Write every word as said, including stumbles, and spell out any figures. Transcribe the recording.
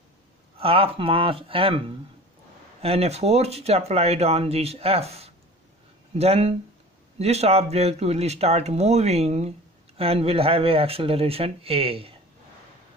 of mass m and a force is applied on this F, then this object will start moving and will have an acceleration A.